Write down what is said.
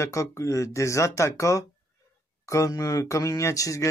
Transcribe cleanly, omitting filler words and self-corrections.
des attaquants comme Ignatius.